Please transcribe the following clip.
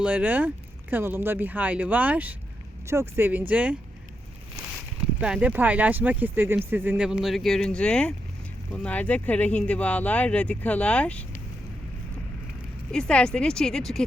Kanalımda bir hayli var. Çok sevince ben de paylaşmak istedim sizinle bunları görünce. Bunlar da kara hindibalar, radikalar. İsterseniz çiğ de tüketebilirsiniz.